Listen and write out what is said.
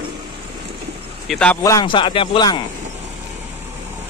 Kita pulang, saatnya pulang.